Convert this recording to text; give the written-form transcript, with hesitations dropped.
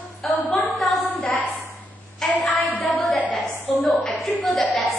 1,000 debts and I double that debts. Oh no, I triple that debts.